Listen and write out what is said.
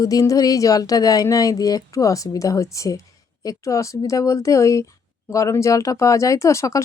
দুদিন ধরেই জলটা দেয় নাই, দিয়ে একটু অসুবিধা হচ্ছে। একটু অসুবিধা বলতে ওই গরম জলটা পাওয়া যায় তো সকাল।